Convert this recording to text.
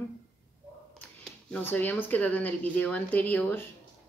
Nos habíamos quedado en el video anterior.